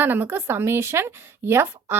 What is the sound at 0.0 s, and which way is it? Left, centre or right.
Speech, right.